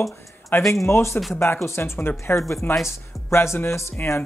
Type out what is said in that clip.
I think most of the tobacco scents, when they're paired with nice resinous and